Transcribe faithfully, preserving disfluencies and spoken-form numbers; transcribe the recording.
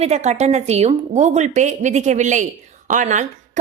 கட்டணத்தையும் Google Pay விதிக்கவில்லை. ஆனால்.